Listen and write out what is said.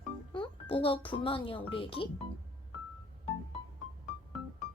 응? 뭐가 불만이야, 우리 애기?